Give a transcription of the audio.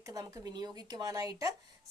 നമുക്ക് വിനിയോഗിക്കുവാനായിട്ട്.